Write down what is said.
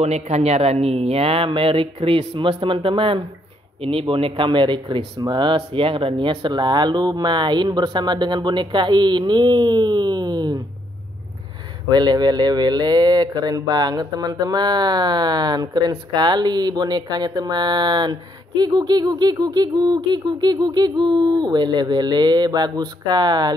Bonekanya Rania Merry Christmas teman-teman. Ini boneka Merry Christmas yang Rania selalu main bersama dengan boneka ini. Wele wele wele, keren banget teman-teman. Keren sekali bonekanya teman. Kiku kiku kiku kiku kiku kiku kiku. Wele wele, bagus sekali.